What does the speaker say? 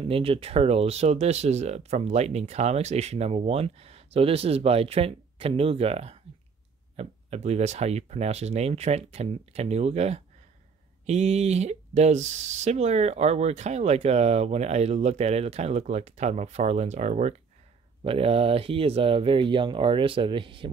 Ninja Turtles. So this is from Lightning Comics, issue number 1. So this is by Trent Kaniuga. I believe that's how you pronounce his name, Trent Kaniuga. He does similar artwork, kind of like when I looked at it, it kind of looked like Todd McFarlane's artwork. But he is a very young artist.